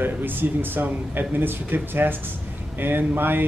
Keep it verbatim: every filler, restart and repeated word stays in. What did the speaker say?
Receiving some administrative tasks, and my